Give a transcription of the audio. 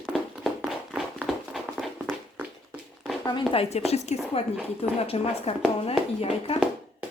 Pamiętajcie, wszystkie składniki, to znaczy mascarpone i jajka,